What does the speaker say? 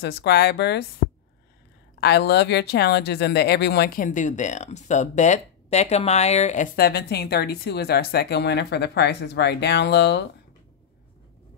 Subscribers. I love your challenges and that everyone can do them. So Beth Beckemeyer at 1732 is our second winner for the Price is Right download.